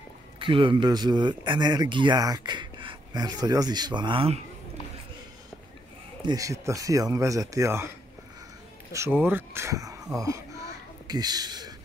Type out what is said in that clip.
Különböző energiák, mert hogy az is van ám. És itt a fiam vezeti a sort, a kis.